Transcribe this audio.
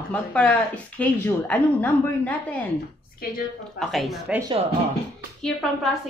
Magpa-schedule. Anong number natin? Schedule for plastic, Okay, ma'am. Special. Oh. Here from Plastic.